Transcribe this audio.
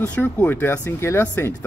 Do circuito, é assim que ele acende, tá?